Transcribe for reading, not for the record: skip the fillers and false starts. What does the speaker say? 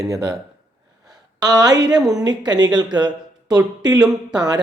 1000 ഉണ്ണിക്കനികൾക്ക് തൊട്ടിലും.